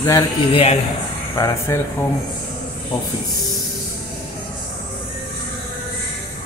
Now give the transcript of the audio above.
Lugar ideal para hacer home office.